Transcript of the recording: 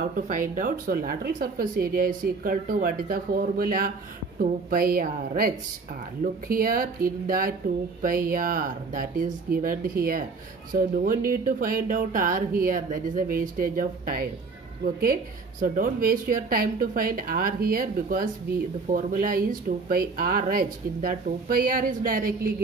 To find out. So lateral surface area is equal to, what is the formula? 2 pi rh. Look here in the 2 pi r that is given here. So no need to find out r here, that is a wastage of time. Okay, so don't waste your time to find r here, because the formula is 2 pi rh. In the 2 pi r is directly